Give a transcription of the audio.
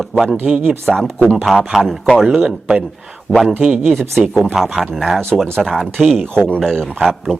วันที่ 23 กุมภาพันธ์ก็เลื่อนเป็นวันที่ 24 กุมภาพันธ์นะฮะส่วนสถานที่คงเดิมครับหลวง